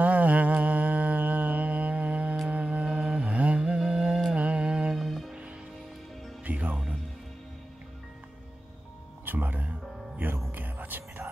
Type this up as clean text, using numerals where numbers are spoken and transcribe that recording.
비가 오는 주말에 여러분께 바칩니다.